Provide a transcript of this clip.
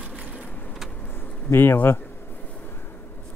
Бе ва.